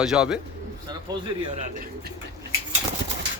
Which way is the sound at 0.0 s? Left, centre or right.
Centre.